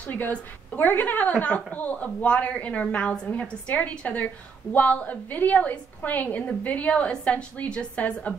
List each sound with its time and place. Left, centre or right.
0.0 s a woman's voice: left